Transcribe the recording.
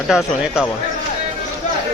1851.